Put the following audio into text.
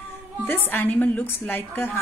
This animal looks like a